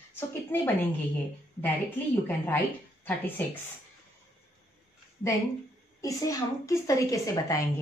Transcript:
सो कितने बनेंगे ये? Directly you can write 36. Then इसे हम किस तरीके से बताएंगे?